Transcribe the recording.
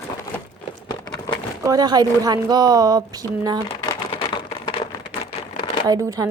ก็ถ้าใครดูทันก็พิมพ์นะครับ ใครดูทัน